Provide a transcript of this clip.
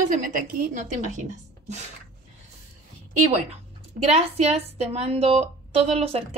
Se mete aquí, no te imaginas. Y bueno, gracias, te mando todos los arcanos.